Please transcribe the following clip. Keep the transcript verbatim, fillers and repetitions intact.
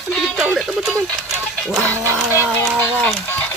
Nanti kita lihat teman-teman. Wow, wow, wow, wow, wow.